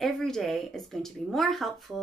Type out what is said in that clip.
Every day is going to be more helpful.